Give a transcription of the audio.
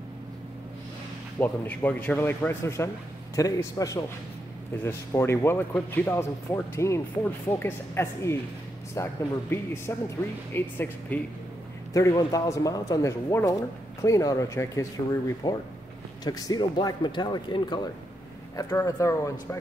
Welcome to Sheboygan Chevrolet Chrysler Center. Today's special is a sporty, well-equipped 2014 Ford Focus SE, stock number B7386P. 31,000 miles on this one owner, clean auto check history report. Tuxedo black metallic in color. After our thorough inspection,